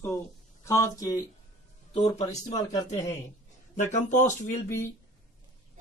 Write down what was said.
को खाद के तौर पर इस्तेमाल करते हैं। The compost will be